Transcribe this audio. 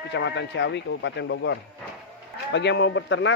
Kecamatan Ciawi, Kabupaten Bogor. Bagi yang mau berternak,